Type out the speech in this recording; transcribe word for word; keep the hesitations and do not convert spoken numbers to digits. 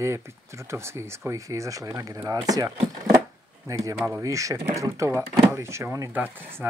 Lijepi trutovski iz kojih je izašla jedna generacija, negdje malo više trutova, ali će oni dati, znači.